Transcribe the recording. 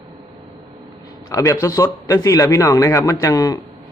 เอาแบบสดๆจังซี่แหละพี่น้องนะครับ มันจัง